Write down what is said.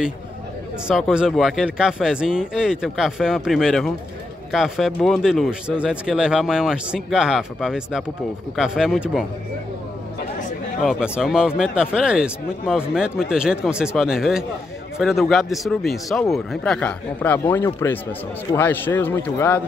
Só coisa boa. Aquele cafezinho. Eita, o café é uma primeira, viu? Café bom de luxo. Seu Zé disse que ia levar amanhã umas 5 garrafas para ver se dá pro povo. O café é muito bom. Ó, pessoal, o movimento da feira é esse. Muito movimento, muita gente, como vocês podem ver. Feira do Gado de Surubim, só o ouro. Vem pra cá, comprar bom e no preço, pessoal. Os currais cheios, muito gado.